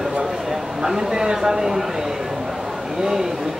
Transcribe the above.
Normalmente sale entre 10 y